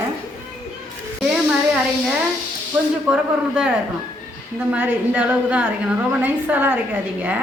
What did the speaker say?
இதே மாதிரி அரைங்க. கொஞ்சம் குறை குறைன்னு தான் இருக்கணும். இந்த மாதிரி இந்த அளவுக்கு தான் அரைக்கணும். ரொம்ப நைஸாலாம் அரைக்காதீங்க.